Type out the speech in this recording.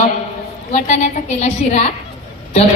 वाटाण्याचा केला शिरा. त्यात.